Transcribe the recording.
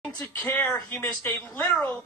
To care he missed a literal.